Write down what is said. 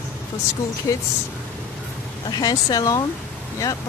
For school kids. A hair salon. Yep.